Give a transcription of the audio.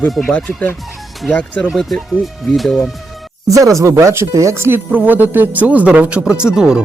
Ви побачите, як це робити у відео. Зараз ви бачите, як слід проводити цю оздоровчу процедуру.